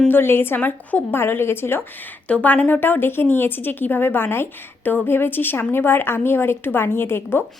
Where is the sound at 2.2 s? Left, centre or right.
Left.